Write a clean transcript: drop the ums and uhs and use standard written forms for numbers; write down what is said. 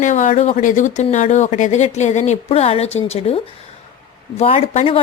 అనేవాడు ఒకడు ఎదుగుతున్నాడు, ఒకడు ఎదగట్లేదని ఎప్పుడు ఆలోచించడు. వాడి పని.